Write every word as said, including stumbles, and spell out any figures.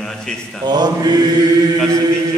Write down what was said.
Acesta. Amin. Ca să fim.